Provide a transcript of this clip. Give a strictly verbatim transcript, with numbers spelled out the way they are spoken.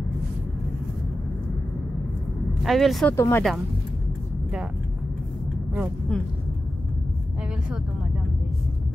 I will show to madam the rope. Mm. I will show to madam this.